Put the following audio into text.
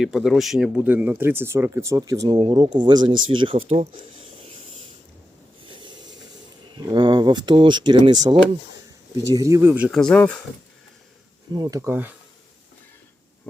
Подорожчання буде на 30-40% з нового року, ввезення свіжих авто. В авто шкіряний салон, підігріви, вже казав. Ну, така.